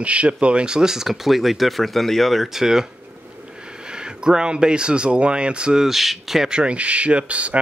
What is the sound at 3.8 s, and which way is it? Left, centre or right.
Speech, right.